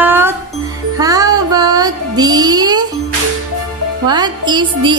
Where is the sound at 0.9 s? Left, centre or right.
Centre.